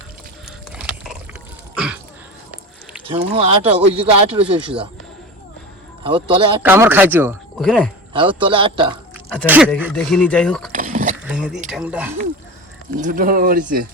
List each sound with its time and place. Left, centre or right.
0.7 s a sound: centre
3.1 s speech: centre
6.0 s speech: centre
6.7 s speech: centre
8.1 s speech: centre
9.3 s speech: centre
10.7 s a sound: right
11.3 s speech: centre
13.0 s speech: right